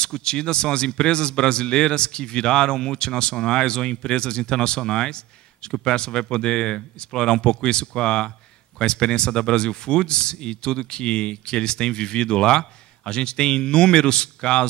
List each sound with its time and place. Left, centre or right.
0.0 s speech: left